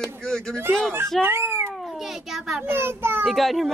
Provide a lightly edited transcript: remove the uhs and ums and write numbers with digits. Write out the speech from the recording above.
Good, give me five. Good job. Okay, got my mouth. It got in your mouth.